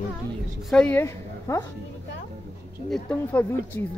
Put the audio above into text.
सही है। हाँ, ये तुम फजूल चीज़।